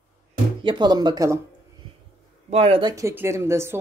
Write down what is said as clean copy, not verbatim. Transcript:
Yapalım bakalım. Bu arada keklerim de soğudu.